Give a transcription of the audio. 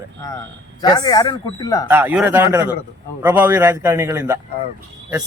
ಜಾಗ ಯಾರೇನು ಕೊಟ್ಟಿಲ್ಲ. ಇವರೇ ತಗೊಂಡಿರೋದು. ಹೌದು. ಪ್ರಭಾವಿ ರಾಜಕಾರಣಿಗಳಿಂದ. ಹೌದು. ಎಸ್.